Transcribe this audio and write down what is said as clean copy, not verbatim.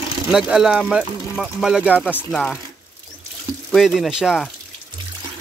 Nag-ala malagatas na, pwede na siya.